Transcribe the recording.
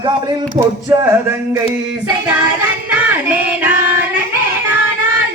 காலில் பொச்சதங்கை. செய்தார் நானே நானே.